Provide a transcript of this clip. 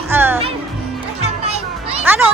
เออ ทำไป อ่ะหนู